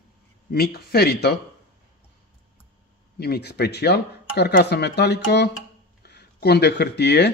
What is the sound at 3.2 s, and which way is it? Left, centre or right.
Speech, left.